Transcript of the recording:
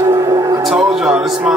I told y'all, this is my